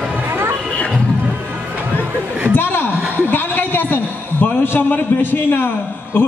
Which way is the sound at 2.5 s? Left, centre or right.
Left.